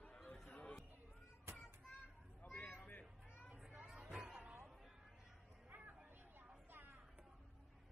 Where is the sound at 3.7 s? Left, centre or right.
Right.